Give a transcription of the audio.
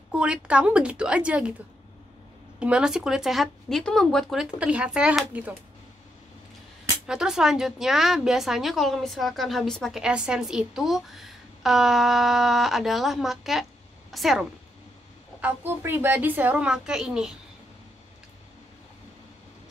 Kulit kamu begitu aja gitu. Gimana sih kulit sehat? Dia tuh membuat kulit tuh terlihat sehat gitu. Nah, terus selanjutnya biasanya kalau misalkan habis pakai essence itu adalah pakai serum. Aku pribadi serum pakai ini.